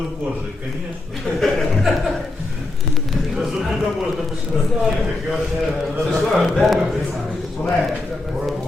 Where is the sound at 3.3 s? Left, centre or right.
Centre.